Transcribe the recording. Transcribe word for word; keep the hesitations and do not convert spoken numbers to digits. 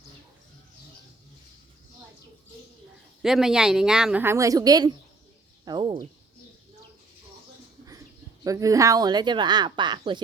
เรื่องไม่ใหญ่ในงามนะคะเมื่อยชุกดิน โอ้ย ก็คือเฮาแล้วจะมาอ้าปากเพื่อ